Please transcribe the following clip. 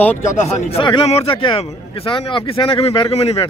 बहुत ज़्यादा हानिकारक। अगला मोर्चा क्या है अब? किसान, आपकी सेना कभी बैरकों में नहीं बैठ।